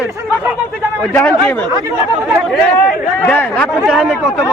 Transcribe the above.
ওই দেখেন কি দেন, আপনি দেখেন কত।